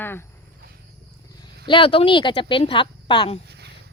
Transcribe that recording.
แล้วตรงนี้ก็จะเป็นผักปัง